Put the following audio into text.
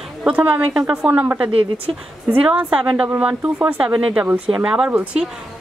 প্রথমে আমি এখানকার ফোন নাম্বারটা দিয়ে দিচ্ছি, 01711247833। আমি আবার বলছি।